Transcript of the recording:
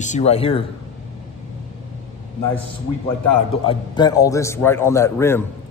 You see right here, nice sweep like that. I bent all this right on that rim.